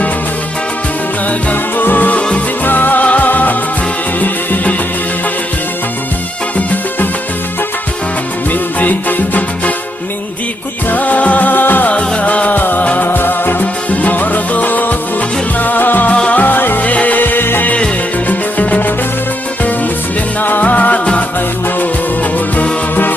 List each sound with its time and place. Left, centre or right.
1.5 s music: left
8.7 s music: left
10.9 s music: left
11.9 s music: left
16.1 s music: left
16.3 s music: left
17.2 s music: left
18.3 s music: left
20.6 s music: left